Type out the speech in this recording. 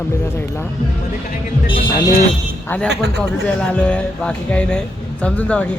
थांबले त्या साईडला आणि आपण कॉफी प्यायला आलो आहे. बाकी काही नाही, समजून जा बाकी.